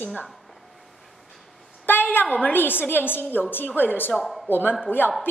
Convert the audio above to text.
心啊！该让我们立誓练心有机会的时候，我们不要。